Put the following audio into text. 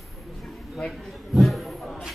Mike.